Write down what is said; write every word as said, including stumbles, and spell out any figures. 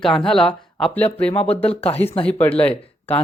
कान्हाला आपल्या प्रेमाबद्दल काहीच नाही पडलंय. कान्हा.